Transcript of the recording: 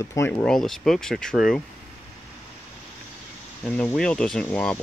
The point where all the spokes are true and the wheel doesn't wobble.